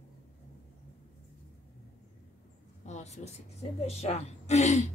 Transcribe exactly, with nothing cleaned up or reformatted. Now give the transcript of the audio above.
Ó, se você quiser deixar.